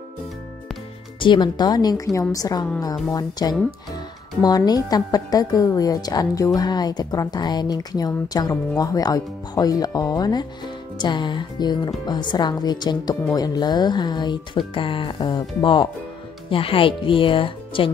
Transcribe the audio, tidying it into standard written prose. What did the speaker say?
ជាបន្តនាងខ្ញុំស្រង់មាន់ចេញ។ មាន់នេះតាមពិតទៅគឺវាឆ្អិនយូរហើយ តែគ្រាន់តែនាងខ្ញុំចង់រងាស់វាឲ្យផុយល្អណា។ ចា យើងស្រង់វាចេញទុកមួយអន្លើ ហើយធ្វើការបកយ៉ាហែកវាចេញ។